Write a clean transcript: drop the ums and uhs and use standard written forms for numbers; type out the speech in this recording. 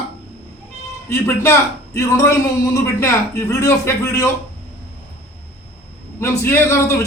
ఈ 2 రోజుల ముందు పెట్టిన ఈ video fake video. మేము సీఏ గారితో.